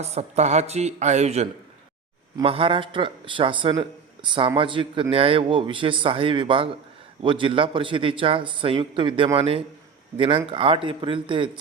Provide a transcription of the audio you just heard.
सप्ताहाचे आयोजन महाराष्ट्र शासन सामाजिक न्याय व विशेष सहाय्य विभाग व जिल्हा परिषदेच्या संयुक्त विद्यमाने दिनांक 8 एप्रिल ते.